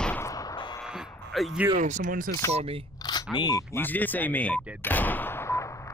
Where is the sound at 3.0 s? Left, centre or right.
Centre.